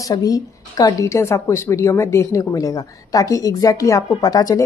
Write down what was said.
सभी का डिटेल्स आपको इस वीडियो में देखने को मिलेगा, ताकि एग्जैक्टली आपको पता चले।